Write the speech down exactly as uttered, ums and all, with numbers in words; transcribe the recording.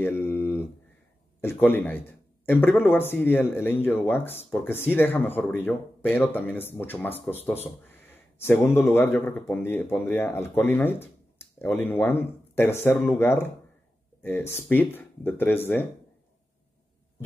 el, el Collinite. En primer lugar sí iría el, el Angel Wax, porque sí deja mejor brillo, pero también es mucho más costoso. Segundo lugar, yo creo que pondría, pondría al Collinite, All in One. Tercer lugar, eh, Speed de tres D.